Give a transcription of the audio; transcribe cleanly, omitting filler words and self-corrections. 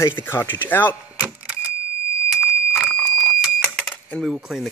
Take the cartridge out, and we will clean the